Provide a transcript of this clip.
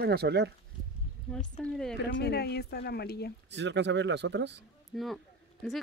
A solear. No está, mira, ya Pero mira, ahí está la amarilla. ¿Sí se alcanza a ver las otras? No. No sé.